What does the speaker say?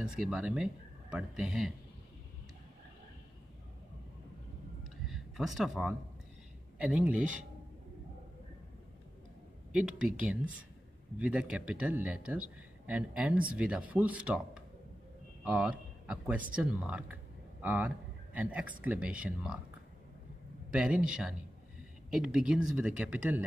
के बारे में पढ़ते हैं। First of all, in English it begins with a capital letter and ends with a full stop or a question mark or an exclamation mark. पहली निशानी, it begins with a capital.